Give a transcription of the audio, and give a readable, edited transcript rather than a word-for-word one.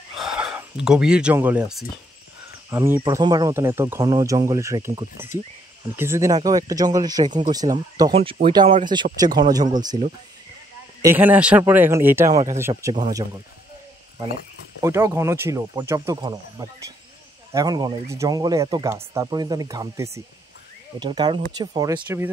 গভীর জঙ্গলে আছি। আমি প্রথমবারের মতন এত ঘন জঙ্গলে ট্রেকিং করতেছি। মানে কিছুদিন আগেও একটা জঙ্গলে ট্রেকিং করছিলাম, তখন ওইটা আমার কাছে সবচেয়ে ঘন জঙ্গল ছিল। এখানে আসার পরে এখন এটা আমার কাছে সবচেয়ে ঘন জঙ্গল। মানে ওইটাও ঘন ছিল, পর্যাপ্ত ঘন, বাট এখন ঘন। এই যে জঙ্গলে এত গাছ, তারপর কিন্তু আমি ঘামতেছি। এটার কারণ হচ্ছে ফরেস্টের ভিতরে।